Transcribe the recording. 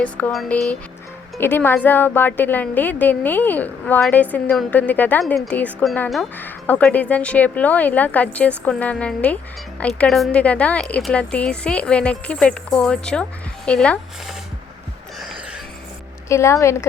చేసుకోండి. ఇది మజా బాటిల్ అండి. దీన్ని వాడేసింది ఉంటుంది కదా, దీన్ని తీసుకున్నాను. ఒక డిజైన్ షేప్లో ఇలా కట్ చేసుకున్నానండి. ఇక్కడ ఉంది కదా, ఇట్లా తీసి వెనక్కి పెట్టుకోవచ్చు. ఇలా ఇలా వెనుక.